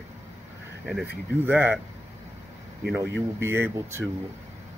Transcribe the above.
And if you do that, you know, you will be able to